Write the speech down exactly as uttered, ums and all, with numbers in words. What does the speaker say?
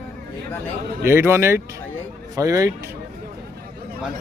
Eight one eight five eight.